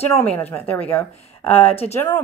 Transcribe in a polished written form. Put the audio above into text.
General management. There we go. To general